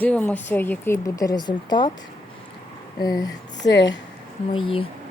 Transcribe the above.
Дивимося, який буде результат. Це мої.